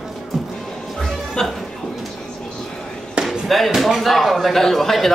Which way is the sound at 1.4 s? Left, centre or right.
Centre.